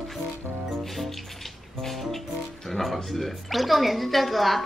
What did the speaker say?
很好吃哎。可是重点是这个啊。